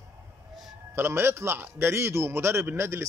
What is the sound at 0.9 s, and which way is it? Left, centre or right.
A man's voice, right.